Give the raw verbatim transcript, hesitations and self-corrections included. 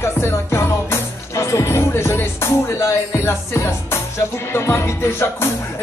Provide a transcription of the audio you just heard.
Cassel incarne en bis. Face au pool et je laisse couler la haine et la célastique. J'avoue que dans ma vie déjà cool.